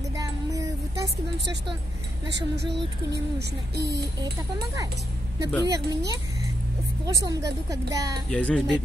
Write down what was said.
Когда мы вытаскиваем все, что нашему желудку не нужно, и это помогает. Например, мне в прошлом году, когда Я извиняюсь,